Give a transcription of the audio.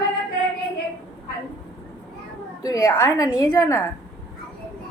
তুই আয় না, নিয়ে যা না।